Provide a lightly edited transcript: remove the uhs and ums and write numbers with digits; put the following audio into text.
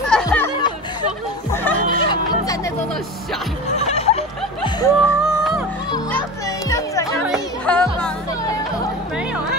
站在桌上笑。哇！这样子就整个喝吗？没有。